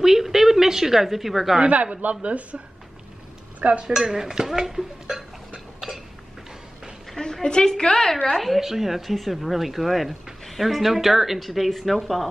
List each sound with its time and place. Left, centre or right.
0.0 s a sound: centre
2.0 s speech: right
3.8 s speech: centre
7.4 s a woman's voice: centre
8.3 s speech: centre